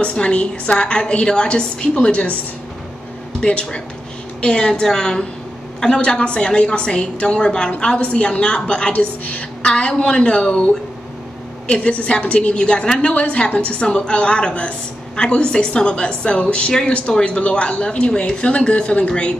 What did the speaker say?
Was funny. So I you know, I just, people are just, they're trip. And I know what y'all gonna say. I know you're gonna say, don't worry about them. Obviously I'm not, but I want to know if this has happened to any of you guys. And I know it has happened to a lot of us. I go to say some of us. So share your stories below. I love. Anyway, feeling good, feeling great.